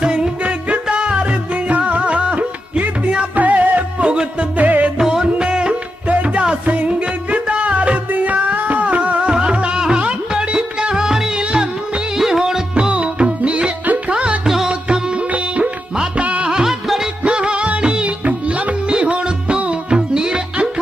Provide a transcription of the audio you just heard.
سنگھ غدار دیاں کیتیاں پئے بھگت دے دونے، تیجا سنگھ غدار دیاں۔ ماتا بڑی کہانی لمی، ہن توں نیر اکھاں چوں تھمی۔ ماتا بڑی کہانی لمی، ہن توں نیر۔